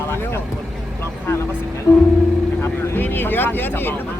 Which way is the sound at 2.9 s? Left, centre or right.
Left.